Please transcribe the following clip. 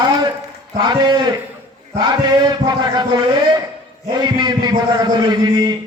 তাদের তাদের পতাকা তোলে এই বিএনপি পতাকা তোলে যিনি।